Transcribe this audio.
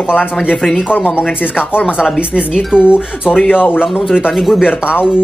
Callan sama Jefri Nichol ngomongin Sisca Kohl masalah bisnis gitu. Sorry ya, ulang dong ceritanya gue biar tahu.